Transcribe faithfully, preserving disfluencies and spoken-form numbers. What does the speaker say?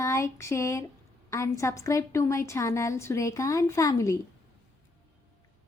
Like, share and subscribe to my channel Surekha and Family.